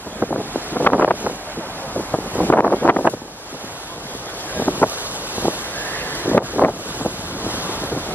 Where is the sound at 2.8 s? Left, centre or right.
Left.